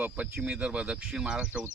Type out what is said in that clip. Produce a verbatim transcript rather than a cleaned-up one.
पश्चिम विदर्भ, दक्षिण महाराष्ट्र.